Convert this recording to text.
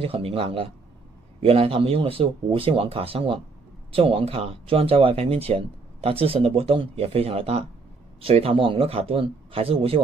就很明朗了。原来他们用的是无线网卡上网，这种网卡就算在 WiFi 面前，它自身的波动也非常的大，所以他们网络卡顿还是无线。